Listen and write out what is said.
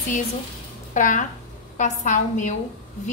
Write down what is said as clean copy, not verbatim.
Preciso pra passar o meu